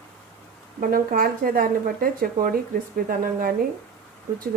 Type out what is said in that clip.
మనం కాల్చేదాన్ని బట్టే చకోడీ క్రిస్పీతనం కానీ రుచిగా.